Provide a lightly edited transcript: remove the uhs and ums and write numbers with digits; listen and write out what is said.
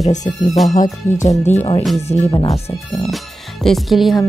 Recipe बहुत ही जल्दी और इजीली बना सकते हैं। तो इसके लिए हम